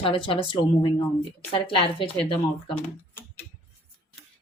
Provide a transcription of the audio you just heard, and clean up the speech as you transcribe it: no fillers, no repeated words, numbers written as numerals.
చాలా చాలా స్లో మూవింగ్గా ఉంది. ఒకసారి క్లారిఫై చేద్దాం అవుట్కమ్.